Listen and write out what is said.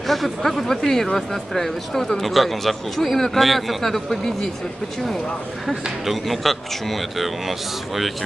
Как вот тренер вас настраивает? Что вот он говорит? Ну как он заходит? Почему именно канадцев надо победить? Вот почему? Да, ну как, почему? Это у нас во веки.